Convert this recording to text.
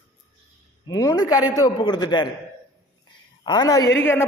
3 காரியத்தை ஒப்பு கொடுத்துட்டாரு. ஆனா எரிகோ என்ன